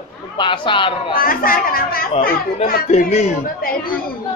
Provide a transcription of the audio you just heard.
Pasar. Pasar kenapa? Wah, untune medeni. Medeni.